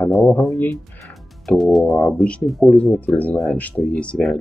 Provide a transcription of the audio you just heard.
Аналогов ей, то обычный пользователь знает, что есть.